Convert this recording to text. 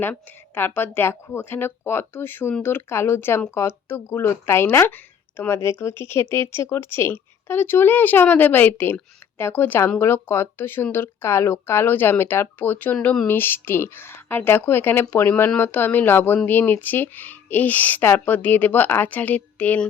না। তারপর দেখো এখানে কত সুন্দর কালো জাম, কতগুলো, তাই না? তোমাদেরকেও কি খেতে ইচ্ছে করছে? তাহলে চলে এসো আমাদের বাড়িতে। দেখো জামগুলো কত সুন্দর কালো কালো জাম, এটা প্রচণ্ড মিষ্টি। আর দেখো এখানে পরিমাণ মতো আমি লবণ দিয়ে নিচ্ছি। ইস, তারপর দিয়ে দেবো আচারের তেল।